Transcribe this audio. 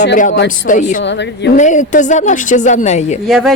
Там рядом стоїш. Бачила, що вона так делает. Не ти за нас чи за неї? Я.